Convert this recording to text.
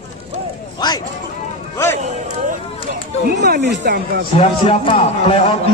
Manis tanpa Siap-siap Pak, play off.